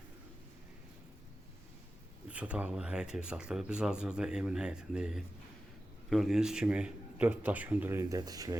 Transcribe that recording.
3 otaqlı həyət evi satılır. Biz hazırda evin həyətindəyik. Gördüyünüz kimi 4 daş hündürlüyündə tikilib.